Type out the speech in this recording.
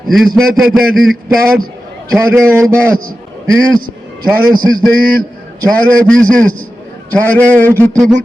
Hizmet eden iktidar çare olmaz. Biz çaresiz değil, çare biziz. Çare örgütü.